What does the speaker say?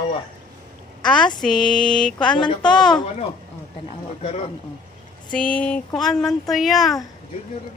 Ah, si kuan man to. Oh, tanawa ko kuan oh. Si kuan man to ya. Junior.